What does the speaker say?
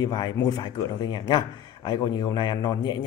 Một vài cửa đâu thôi anh em nhá. Đấy, coi như hôm nay ăn non nhẹ nhàng.